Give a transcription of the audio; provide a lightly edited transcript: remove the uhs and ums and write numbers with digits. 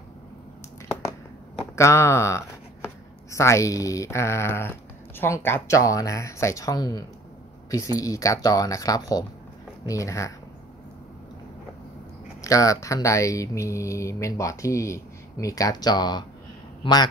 ก็ ใส่ ช่องการ์ดจอนะใส่ช่อง PCIe การ์ดจอนะครับผม นี่นะฮะ ก็ท่านใดมีเมนบอร์ดที่มีการ์ดจอ มาก